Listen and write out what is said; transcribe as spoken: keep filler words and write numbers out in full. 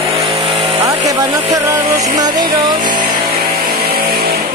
Ah, que van a cerrar los maderos.